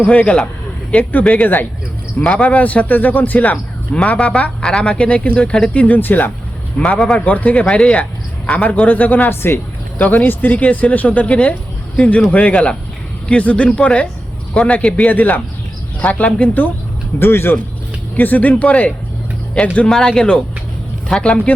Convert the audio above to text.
হয়ে গেলাম। একটু বেগে যাই। মা বাবার সাথে যখন ছিলাম, মা বাবা আর আমাকে নিয়ে কিন্তু ওইখানে তিনজন ছিলাম। মা বাবার ঘর থেকে বাইরে আমার ঘরে যখন আসছি, তখন স্ত্রীকে ছেলে সন্তানকে নিয়ে তিনজন হয়ে গেলাম। কিছুদিন পরে কন্যাকে বিয়ে দিলাম, থাকলাম কিন্তু দুইজন। কিছুদিন পরে একজন মারা গেল, থাকলাম কিন্তু।